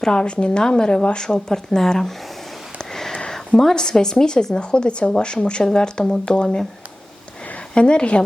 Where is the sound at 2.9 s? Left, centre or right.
Centre.